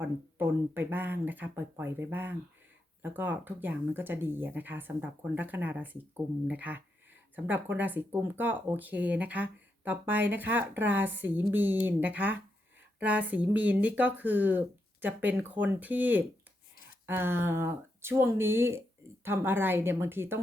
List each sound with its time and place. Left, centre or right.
0.0 s speech: centre